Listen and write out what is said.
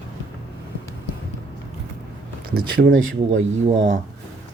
근데 7분의 15가 2와.